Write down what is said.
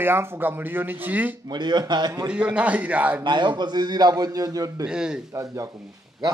Yanfuga mu Leone ki? Mu Leone Island. Naye okusinziira bwonnyonnyodde, tajja kumufuga.